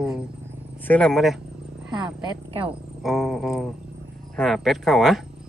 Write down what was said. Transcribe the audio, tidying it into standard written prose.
Số lăm ꞌmá đé? 589. Ồ, 589 á?